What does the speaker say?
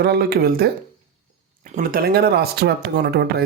వివరాల్లోకి వెళ్తే మన తెలంగాణ రాష్ట్ర వ్యాప్తంగా ఉన్నటువంటి